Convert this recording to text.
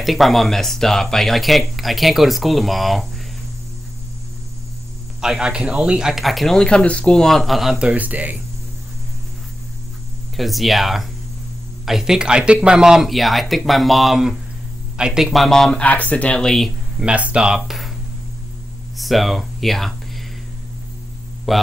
I think my mom messed up. I can't go to school tomorrow. I can only come to school on Thursday. 'Cause yeah, I think my mom accidentally messed up. So yeah. Well.